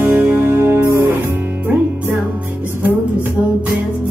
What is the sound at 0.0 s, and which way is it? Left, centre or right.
Music, right.